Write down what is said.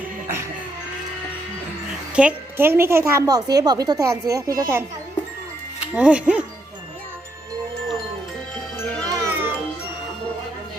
เค้กนี้ใครทำบอกสิบอกพี่ตัวแทนสิพี่ตัวแทน